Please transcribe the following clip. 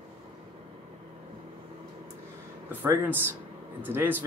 The fragrance in today's